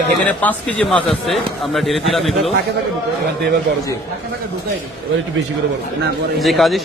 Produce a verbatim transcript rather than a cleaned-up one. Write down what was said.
এখানে পাঁচ কেজি মাছ আছে, আমরা ঢেলে দিলাম এগুলো। এবার বড় দিয়ে, এবার একটু বেশি করে বড়। যে কাজী।